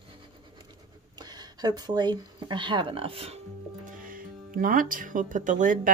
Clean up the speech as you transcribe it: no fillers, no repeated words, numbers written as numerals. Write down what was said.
Hopefully I have enough. Not, we'll put the lid back.